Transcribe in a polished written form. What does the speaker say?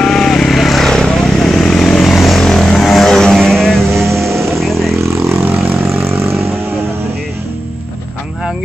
Ang hangin.